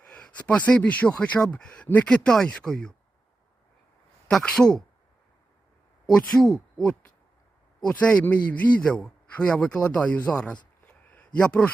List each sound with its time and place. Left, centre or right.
0.0 s speech: centre
4.4 s speech: centre
6.1 s speech: centre